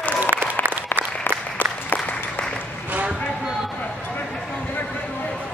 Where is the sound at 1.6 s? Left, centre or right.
Right.